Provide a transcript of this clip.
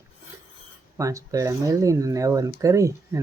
પાંચ પેડા મેલીને અને હવન કરી.